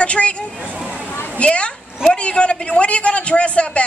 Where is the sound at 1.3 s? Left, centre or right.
Left.